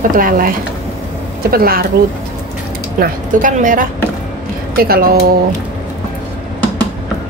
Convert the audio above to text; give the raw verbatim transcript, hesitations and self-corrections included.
Cepet leleh, cepet larut. Nah, itu kan merah. Ini kalau.